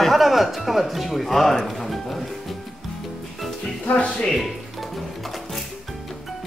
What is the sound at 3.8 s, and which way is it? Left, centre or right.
Music, left.